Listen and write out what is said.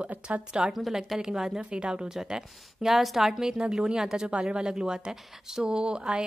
अच्छा स्टार्ट में तो लगता है लेकिन बाद में फेड आउट हो जाता है, या स्टार्ट में इतना ग्लो नहीं आता जो पार्लर वाला ग्लो आता है। सो आई।